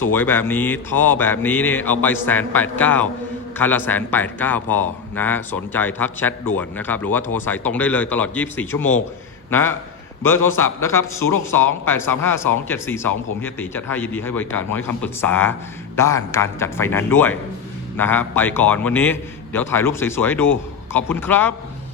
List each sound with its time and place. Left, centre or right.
0.1 s a man's voice: centre